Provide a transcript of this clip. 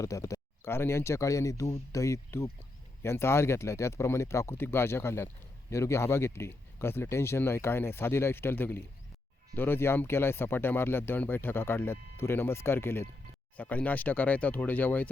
करतात. कारण यांच्या काळी यांनी दूध, दही, तूप यांचा आहार घेतला. त्याचप्रमाणे प्राकृतिक भाज्या खाल्ल्यात, निरोगी हवा घेतली, कसलं टेन्शन नाही, काय नाही, साधी लाईफस्टाईल जगली. दररोज व्यायाम केलाय, सपाट्या मारल्यात, दंड बैठका काढल्यात, सूर्यनमस्कार केलेत. सकाळी नाश्ता करायचा, थोडं जेवायचं.